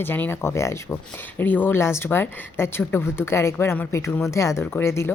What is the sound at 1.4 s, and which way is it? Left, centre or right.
A woman's voice, left.